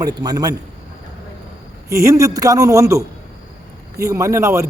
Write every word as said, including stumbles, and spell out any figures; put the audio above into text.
ಮಾಡಿತ್ತು ಮೊನ್ನೆ ಮೊನ್ನೆ. ಈ ಹಿಂದಿದ್ದ ಕಾನೂನು ಒಂದು, ಈಗ ಮೊನ್ನೆ ನಾವು ಅರ್ಜಿ.